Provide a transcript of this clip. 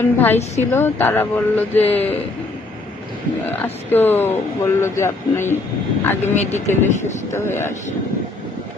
ভাই ছিল, তারা বলল যে আজকেও বলল যে আপনি আগে মেডিকেলে সুস্থ হয়ে আসেন।